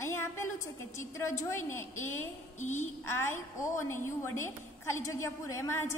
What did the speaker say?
અહીંયા આપેલું છે કે ચિત્ર જોઈને એ, ઈ, આઈ, ઓ અને યુ વડે ખાલી જગ્યા પૂરો. એમાં જે